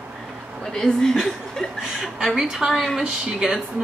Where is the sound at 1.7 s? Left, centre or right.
Centre.